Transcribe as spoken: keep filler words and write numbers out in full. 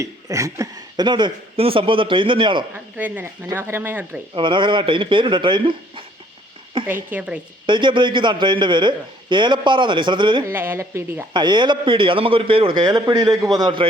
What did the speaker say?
എന്നോട് ഇതൊന്ന് സംഭവം ട്രെയിൻ തന്നെയാണോ? ട്രെയിൻ തന്നെ, മനോഹരമായ ട്രെയിൻ. മനോഹരമായ ട്രെയിൻ. പേരുണ്ടോ ട്രെയിനിന്? Take a break. Take a break എന്നാണ് ട്രെയിനിന്റെ പേര്. ഏലപ്പാറ എന്നല്ലേ സ്ഥലത്തിന്റെ പേര്? അല്ല, ഏലപ്പീടിക. ആ, ഏലപ്പീടിക. നമുക്കൊരു പേര് കൊടുക്കാം. ഏലപ്പീടികയിലേക്ക് പോകുന്ന ട്രെയിൻ.